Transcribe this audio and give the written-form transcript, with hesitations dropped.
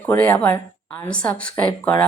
করে আবার আনসাবস্ক্রাইব করা।